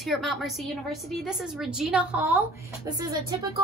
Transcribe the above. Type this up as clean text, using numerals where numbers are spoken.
Here at Mount Mercy University, this is Regina Hall. This is a typical